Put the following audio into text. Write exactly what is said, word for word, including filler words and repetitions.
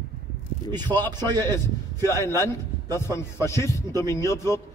Ich verabscheue es für ein Land, das von Faschisten dominiert wird,